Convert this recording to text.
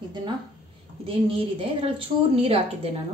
ಇದನ್ನು ಇದೇನು ನೀರಿದೆ, ಇದರಲ್ಲಿ ಚೂರು ನೀರು ಹಾಕಿದ್ದೆ ನಾನು.